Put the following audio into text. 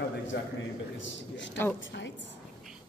Have the exact name, but it's, yeah. Oh. Heights.